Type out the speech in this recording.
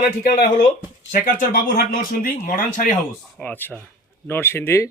ঠিকানা হলো Shekherchar Baburhat Narsingdi modern sari house. আচ্ছা, নরসিংদী।